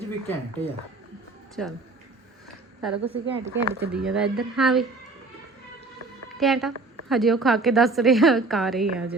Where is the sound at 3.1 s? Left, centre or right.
Centre.